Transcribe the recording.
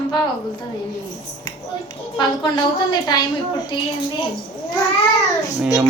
పగులుతుంది. 11 అవుతుంది టైం, ఇప్పుడు టీ ఏంది?